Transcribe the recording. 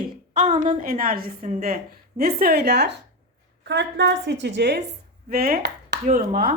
Anın enerjisinde ne söyler? Kartlar seçeceğiz ve yoruma.